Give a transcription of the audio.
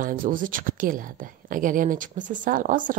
O'zi chiqib keladi. Agar yana chiqmasa, sal ozroq.